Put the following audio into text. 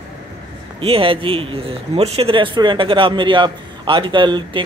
ये है जी मुर्शिद रेस्टोरेंट। अगर आप मेरी आप आजकल।